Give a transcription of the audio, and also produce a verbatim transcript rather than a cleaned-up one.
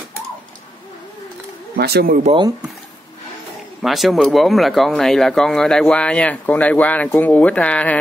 Mã số mười bốn. Mã số mười bốn là con này là con Daiwa nha, con Daiwa là con u ét a.